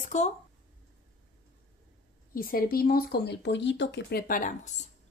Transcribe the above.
Y servimos con el pollito que preparamos.